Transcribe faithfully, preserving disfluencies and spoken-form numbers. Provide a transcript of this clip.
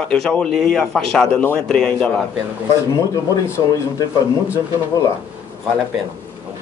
Eu já olhei a fachada, eu não entrei ainda lá. Faz muito, eu morei em São Luís um tempo, faz muitos anos que eu não vou lá. Vale a pena.